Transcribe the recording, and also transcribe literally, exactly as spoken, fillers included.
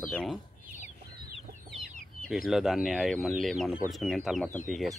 వీటిలో దాన్ని మళ్ళీ మొన్న పొడుచుకుని నేను తల మొత్తం పీకేసి.